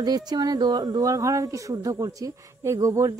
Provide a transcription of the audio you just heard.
দিচ্ছি মানে দুয়ার ঘর আর কি শুদ্ধ করছি। এই গোবর।